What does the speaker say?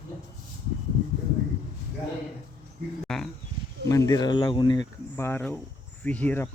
मंदिराला लागून एक बारव विहीर.